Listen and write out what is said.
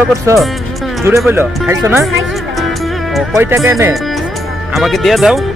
করছো? জোরে বলো, খাইছো না? ও কয় টাকা এনে আমাকে দিয়ে দাও।